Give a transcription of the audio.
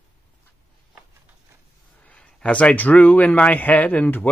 As I drew in my head and